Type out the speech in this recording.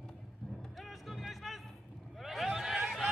よろしくお願いします。